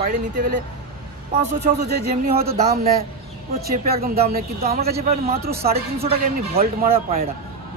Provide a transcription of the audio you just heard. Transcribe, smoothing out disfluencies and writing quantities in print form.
বাইরে নিতে গেলে 500-600 যে যেমনি হয়তো দাম নেয়, পুরো চেপে একদম দাম নেয়, কিন্তু আমার কাছে পাবেন মাত্র 350 টাকা এমনি ভল্ট মারা পায়রা।